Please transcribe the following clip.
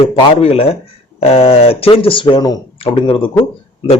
பார்வையில் சேஞ்சஸ் வேணும் அப்படிங்கிறதுக்கும் இந்த.